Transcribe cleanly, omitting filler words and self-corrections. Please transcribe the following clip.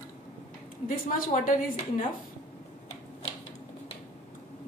This much water is enough.